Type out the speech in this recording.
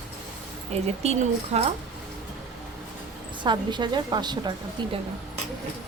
এই যে তিন মুখা 26,500 টাকা, 3 টাকা।